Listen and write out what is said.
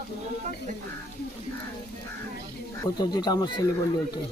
ওই তো যেটা আমার ছেলে বললো ওইটাই।